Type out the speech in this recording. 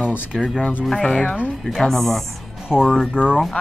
Scaregrams we've heard. Am, You're kind of a horror girl.